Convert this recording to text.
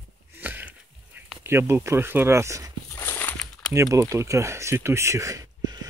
Я был в прошлый раз. Не было только цветущих.